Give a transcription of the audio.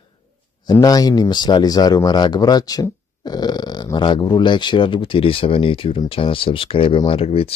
እና ይህን ይመስላል የዛሬው መርሃ ግብራችን። መርሃ ግብሩ like፣ share አድርጉት። የዴ7 የዩቲዩብ channel subscribe በማድረግ ቤት።